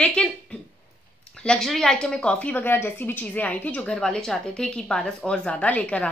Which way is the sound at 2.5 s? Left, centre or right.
Left.